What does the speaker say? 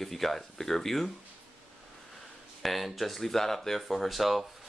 Give you guys a bigger view. And just leave that up there for herself.